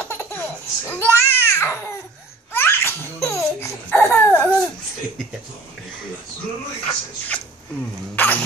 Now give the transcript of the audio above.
Yo no sería sin usted, don Nicolás. No digas eso.